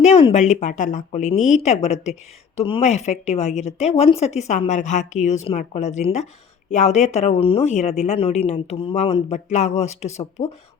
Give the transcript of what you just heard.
ಒಂದು ಬಳ್ಳಿ ಪಾಟಲ್ಲಿ ಹಾಕ್ಕೊಳ್ಳಿ, ನೀಟಾಗಿ ಬರುತ್ತೆ, ತುಂಬ ಎಫೆಕ್ಟಿವ್ ಆಗಿರುತ್ತೆ. ಒಂದು ಸತಿ ಸಾಂಬಾರಿಗೆ ಹಾಕಿ ಯೂಸ್ ಮಾಡ್ಕೊಳ್ಳೋದ್ರಿಂದ ಯಾವುದೇ ಥರ ಹುಣ್ಣು ಇರೋದಿಲ್ಲ. ನೋಡಿ, ನಾನು ತುಂಬ ಒಂದು ಬಟ್ಲಾಗೋ ಅಷ್ಟು ಸೊಪ್ಪು.